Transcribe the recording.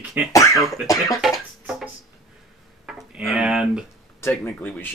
Can't help it. And technically we should.